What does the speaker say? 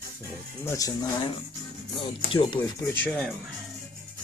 Вот, начинаем. Вот, теплый включаем.